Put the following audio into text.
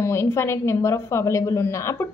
Infinite number of available ఉన్న అప్పుడు.